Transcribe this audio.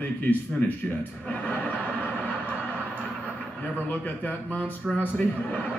Think he's finished yet. You ever look at that monstrosity?